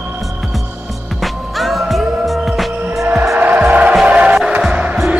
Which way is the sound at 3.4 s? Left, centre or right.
Right.